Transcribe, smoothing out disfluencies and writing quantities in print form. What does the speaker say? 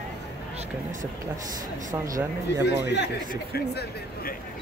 Je connais cette place sans jamais y avoir été. C'est fou.